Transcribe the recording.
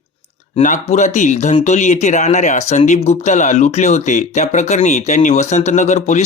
नागपुरातील धंतोली येथे राहणाऱ्या संदीप गुप्ताला लुटले होते. त्या प्रकरणी त्यांनी वसंतनगर पोलीस.